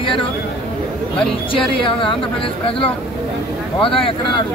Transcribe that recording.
అడిగారు, మరి ఇచ్చారు ఆంధ్రప్రదేశ్ ప్రజలు. హోదా ఎక్కడ?